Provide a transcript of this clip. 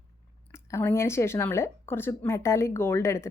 ഉണങ്ങിയതിന് ശേഷം നമ്മൾ കുറച്ച് മെറ്റാലിക് ഗോൾഡ് എടുത്തിട്ട്.